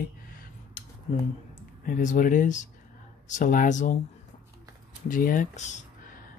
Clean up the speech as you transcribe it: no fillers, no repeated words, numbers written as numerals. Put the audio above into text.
It is what it is. Salazzle GX.